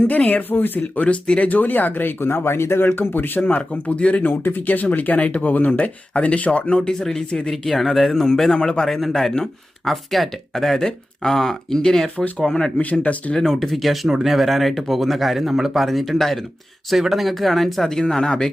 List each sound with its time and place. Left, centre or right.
0.1 s speech: left
0.5 s speech: left
1.0 s speech: left
1.5 s speech: left
2.8 s speech: left
3.7 s a man's voice: left
4.2 s speech: left
6.8 s a man's voice: centre
7.5 s a man's voice: centre
12.8 s speech: left
13.3 s speech: centre
17.8 s speech: centre